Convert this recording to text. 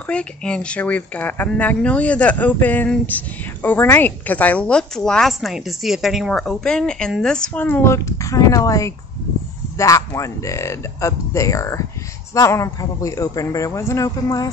Quick and show we've got a magnolia that opened overnight, because I looked last night to see if any were open, and this one looked kind of like that one did up there. So that one will probably open, but it wasn't open last.